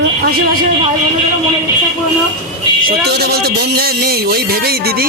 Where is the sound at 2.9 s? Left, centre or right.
Right.